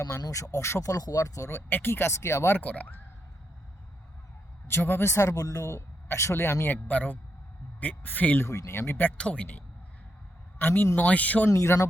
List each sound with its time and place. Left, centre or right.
0.2 s speech: left
1.7 s speech: left
2.6 s speech: left
4.7 s speech: left
5.4 s speech: left
5.6 s speech: left
6.8 s speech: left
8.4 s speech: left
9.1 s speech: centre
10.6 s speech: left
11.4 s speech: left